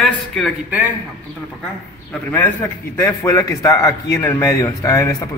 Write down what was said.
Vez que la quité, apúntale para acá. La primera vez la que quité fue la que está aquí en el medio, está en esta posición.